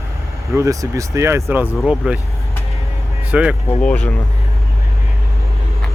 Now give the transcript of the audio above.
Люди собі стоять, зразу роблять. Все як положено.